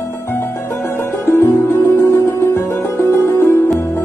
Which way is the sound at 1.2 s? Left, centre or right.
Left.